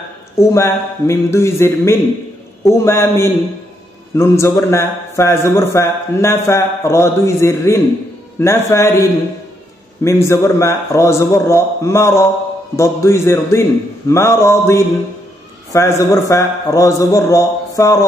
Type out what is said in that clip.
উমা মিম দুই জের মিন, উমা মিন। নুন জবর না, ফা জবর ফা, নাফা, র দুই জের রিন, নাফারিন। মিম জবর মা, র জবর র, মা র, দদ দুই জের দিন, মা র দিন। ফা জবর ফা, র জবর র, ফা।